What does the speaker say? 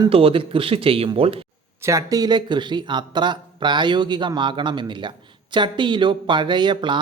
തോതിൽ കൃഷി ചെയ്യുമ്പോൾ ചട്ടിയിലെ കൃഷി അത്ര പ്രായോഗികമാകണമെന്നില്ല. ചട്ടിയിലോ പഴയ